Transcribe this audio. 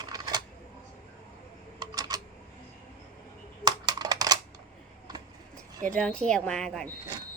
เดี๋ยวลองเทออกมาก่อน